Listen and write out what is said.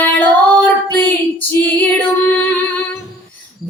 ഓർപ്പിച്ചിടും.